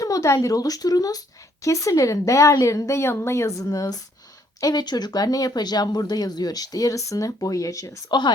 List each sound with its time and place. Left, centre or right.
0.0 s speech: left
4.6 s speech: left